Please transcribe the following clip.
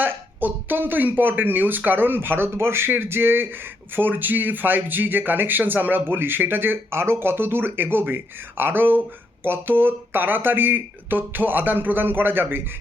অত্যন্ত important news, কারণ ভারতবর্ষের যে 4G 5G যে কানেকশানস আমরা বলি, সেটা যে আরও কত দূর এগোবে, আরও কত তাড়াতাড়ি তথ্য আদান প্রদান করা যাবে।